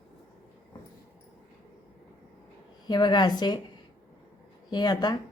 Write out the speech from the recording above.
हे बघा असे हे आता.